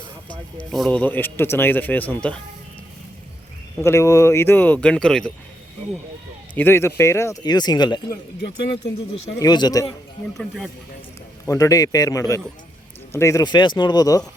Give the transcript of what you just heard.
ನೋಡ್ಬೋದು ಎಷ್ಟು ಚೆನ್ನಾಗಿದೆ ಫೇಸ್ ಅಂತ. ಅಂಕಲ್, ಇವು ಇದು ಗಂಡ್ಕರು ಇದು. ಇದು ಪೇರ, ಇದು ಸಿಂಗಲ್ಲೇ? ಇಲ್ಲ, ಜೊತೆನೇ ತಂದದ್ದು ಸರ್. ಇವು ಜೊತೆ. 120 ಹಾಕ್ಬೇಕು. 120 ಪೇರ್ ಮಾಡಬೇಕು. ಅಂದರೆ ಇದ್ರ ಫೇಸ್ ನೋಡ್ಬೋದು.